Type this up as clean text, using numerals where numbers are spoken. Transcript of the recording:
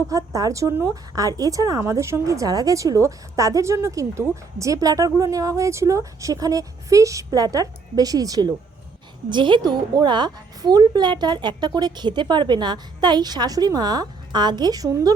ভাত তার জন্য। আর এছাড়া আমাদের সঙ্গে যারা গেছিলো তাদের জন্য কিন্তু যে প্ল্যাটারগুলো নেওয়া হয়েছিল সেখানে ফিশ প্ল্যাটার বেশিই ছিল। যেহেতু ওরা ফুল প্ল্যাটার একটা করে খেতে পারবে না, তাই শাশুড়ি মা আগে সুন্দর।